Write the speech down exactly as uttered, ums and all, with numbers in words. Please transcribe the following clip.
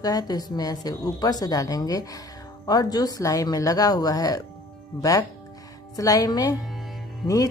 है तो इसमें ऐसे ऊपर से डालेंगे और जो सिलाई में लगा हुआ है बैक सिलाई में नीट।